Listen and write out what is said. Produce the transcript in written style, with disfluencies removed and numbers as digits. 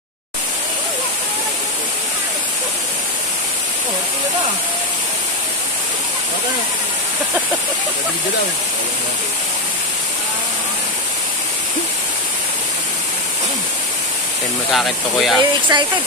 Send mo sa akin to, kuya. Kayo excited.